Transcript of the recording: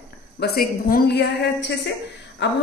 बस एक भून लिया है अच्छे से। अब।